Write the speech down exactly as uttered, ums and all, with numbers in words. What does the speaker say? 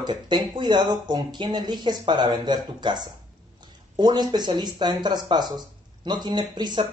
Que ten cuidado con quién eliges para vender tu casa. Un especialista en traspasos no tiene prisa.